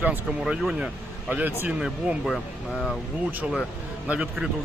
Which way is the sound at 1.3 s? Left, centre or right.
Right.